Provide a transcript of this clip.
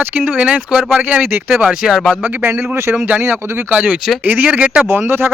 কিন্তু A9 square পার্কে আমি দেখতে পারছি, আর বাদবাকি প্যান্ডেলগুলো সেরকম জানি না কত কি কাজ হচ্ছে। এদিকের গেটটা বন্ধ থাকা।